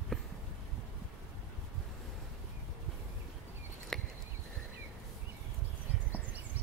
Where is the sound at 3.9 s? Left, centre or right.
Centre.